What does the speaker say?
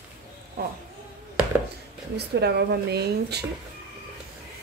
Ó, misturar novamente.